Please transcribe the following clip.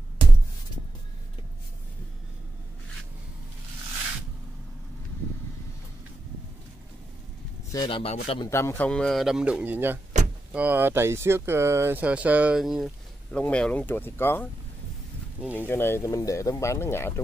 Xe đảm bảo 100% không đâm đụng gì nha. Có trầy xước sơ sơ lông mèo lông chuột thì có. Nhưng những chỗ này thì mình để tấm ván nó ngã trúng.